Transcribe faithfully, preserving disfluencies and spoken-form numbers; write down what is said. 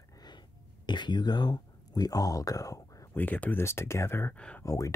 If you go, we all go. We get through this together, or we